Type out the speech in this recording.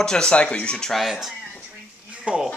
Motorcycle, you should try it. Oh.